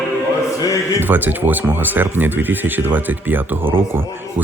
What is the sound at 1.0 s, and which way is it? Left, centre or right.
Speech, right.